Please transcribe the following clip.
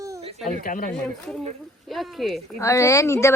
ಅಲ್ಲಿ ಕ್ಯಾಮ್ರಾ. ಯಾಕೆ? ಅವಳೇ ನಿದ್ದೆ.